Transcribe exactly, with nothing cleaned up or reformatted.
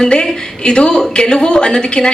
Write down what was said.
ಮುಂದೆ ಇದು ಗೆಲುವು ಅನ್ನೋದಕ್ಕಿಂತ.